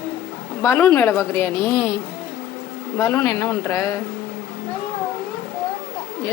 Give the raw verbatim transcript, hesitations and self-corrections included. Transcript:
Balloon வேலை பார்க்குறியா நீ? பலூன் என்ன பண்ணுற?